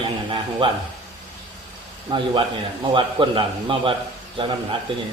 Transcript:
หยังอะนะ เมื่อวาน มาอยู่วัดนี่แหละ มาวัดความดัน มาวัดชั่งน้ำหนัก ที่นี่